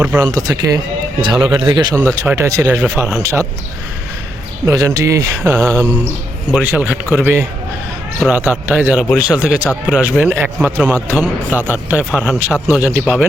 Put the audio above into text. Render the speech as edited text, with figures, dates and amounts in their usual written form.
প্রান্ত থেকে ঝালকাঠি থেকে সন্ধ্যা 6টায় ছেড়ে আসবে ফারহান 7। নৌযানটি বরিশাল ঘাট করবে রাত 8টায়। যারা বরিশাল থেকে চাঁদপুর আসবেন, একমাত্র মাধ্যম রাত 8টায় ফারহান 7 নৌযানটি পাবেন।